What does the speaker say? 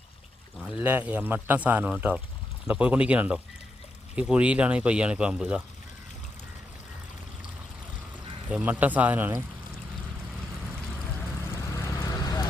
നല്ല എമ്മട്ടൻ സാധനമാണ് കേട്ടോ. ഇവിടെ പോയിക്കൊണ്ടിരിക്കുന്നുണ്ടോ? ഈ കുഴിയിലാണ് ഈ പയ്യാണി പാമ്പ്. ഇതാ എമ്മട്ടൻ സാധനമാണ്.